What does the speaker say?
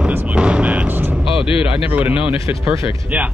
This one matched. Oh, dude, I never would have known. It fits perfect. Yeah.